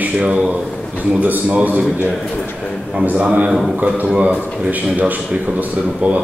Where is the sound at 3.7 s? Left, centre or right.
Right.